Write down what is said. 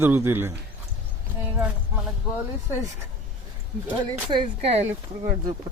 దొరుకుతాయిలే. ఇదిగోండి, మన గోలీ సైజ్ కాయలు ఇప్పుడు కూడా.